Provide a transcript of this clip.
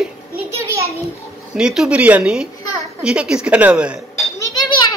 नीतू बिरयानी। नीतू बिरयानी? ये किसका नाम है? नीतू बिरयानी।